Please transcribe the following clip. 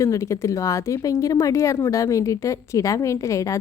ഒന്നും ഇടിക്കത്തില്ലോ. ആദ്യം ഭയങ്കര മടിയായിരുന്നു ഇടാൻ വേണ്ടിയിട്ട്, ഇടാൻ വേണ്ടിയില്ല, ഇടാൻ.